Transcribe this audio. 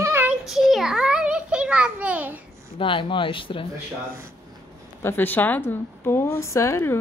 Gente, olha esse fazer. Vai, mostra. Fechado. Tá fechado? Pô, sério?